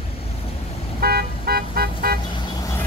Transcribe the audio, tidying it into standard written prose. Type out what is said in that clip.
(no speech)